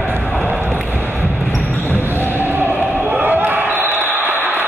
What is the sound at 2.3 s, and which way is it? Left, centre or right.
Basketball bounce, right.